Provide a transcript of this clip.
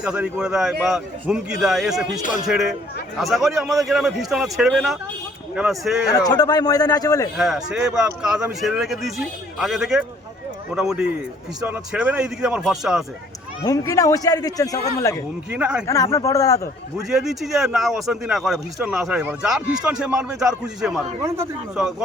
কাছারি করে দেয় বা হুমকি দেয়, এসে ফিস্টন ছেড়ে। আশা করি আমাদের গ্রামে ফিস্টন আর ছেড়বে না, কেন সে কেন ছোট ভাই ময়দানে আছে বলে। হ্যাঁ, সে বা কাজ আমি সেরে রেখে দিয়েছি আগে থেকে, মোটামুটি ফিস্টন আর ছেড়বে না, এইদিকে আমার ভরসা আছে। হুমকি না হুঁশিয়ারি দিচ্ছেন শওকত মোল্লাকে? হুমকি না, কেন আপনার বড় দাদা তো। বুঝিয়ে দিচ্ছি যে না অশান্তি না করে, ফিস্টন না ছাড়ে ভালো। যার ফিস্টন সে মারবে, যার খুশি সে মারবে।